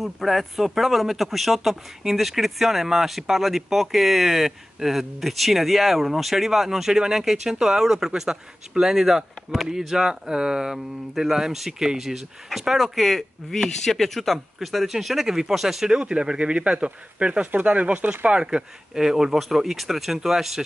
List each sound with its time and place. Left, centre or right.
0.0 s speech: centre
13.0 s speech: centre
16.0 s speech: right
17.5 s speech: right
18.3 s speech: right